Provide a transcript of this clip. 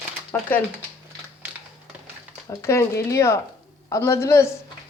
Bakın. Bakın geliyor. Anladınız.